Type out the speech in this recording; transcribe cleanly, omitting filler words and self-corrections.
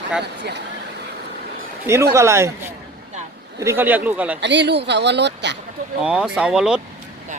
ครับ นี่ลูกอะไร นี่เขาเรียกลูกอะไร อันนี้ลูกเสาวรสจ้ะ อ๋อเสาวรส